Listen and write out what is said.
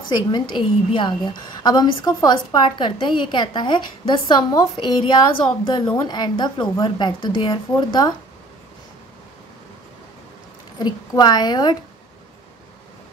Segment AEB आ गया। अब हम इसका फर्स्ट पार्ट करते हैं। ये कहता है the sum of areas of the lawn and the flower bed. तो therefore the required